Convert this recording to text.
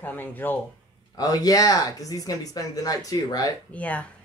Coming, Joel. Oh yeah, because he's going to be spending the night too, right? Yeah.